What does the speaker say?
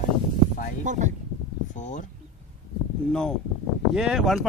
5 4 5 4 9। ये 1।